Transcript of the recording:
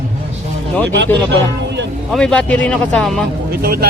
No, dito na pala. Oh, may battery na kasama. Ito.